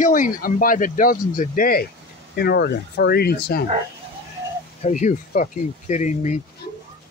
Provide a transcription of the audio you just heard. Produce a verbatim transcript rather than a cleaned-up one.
Killing them by the dozens a day in Oregon for eating salmon. Are you fucking kidding me?